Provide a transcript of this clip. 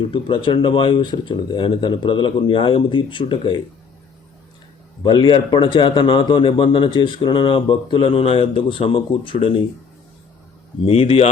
చుట్టూ ప్రచండ వాయువు విసురుచున్నది. ఆయన తన ప్రజలకు న్యాయము తీర్చుటకై బలి అర్పణ చేత నాతో నిబంధన చేసుకున్న నా భక్తులను నా యొద్దకు సమకూర్చుడని మీది.